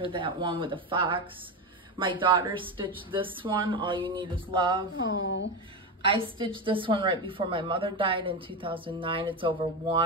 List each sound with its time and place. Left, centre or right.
0.0 s a woman's voice: centre
4.9 s speech: left
6.0 s a woman's voice: centre